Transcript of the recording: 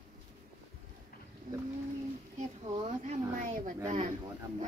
เฮ็ดหอธรรมใหม่บ่จ้า แม่นๆ หอธรรมใหม